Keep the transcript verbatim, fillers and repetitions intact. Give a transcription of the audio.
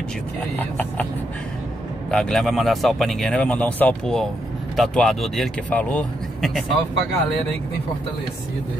Que isso. Tá, Guilherme vai mandar salve pra ninguém, né? Vai mandar um salve pro tatuador dele que falou. Um salve pra galera aí que tem fortalecido.